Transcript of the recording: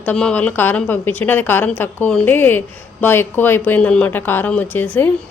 అత్తమ్మ వాళ్ళు కారం పంపించిండు, అది కారం తక్కువ ఉండి బాగా ఎక్కువ అయిపోయింది అనమాట కారం వచ్చేసి.